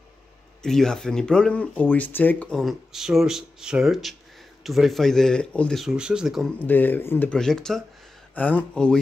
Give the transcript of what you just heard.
If you have any problem, always check on source search to verify all the sources in the projector, and always.